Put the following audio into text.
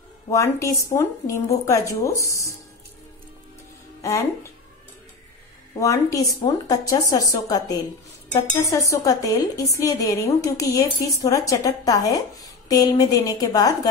1 teaspoon नींबू का juice and 1 teaspoon कच्चा सरसों का तेल। कच्चा सरसों का तेल इसलिए दे रही हूँ क्योंकि ये फिश थोड़ा चटकता है तेल में देने के बाद।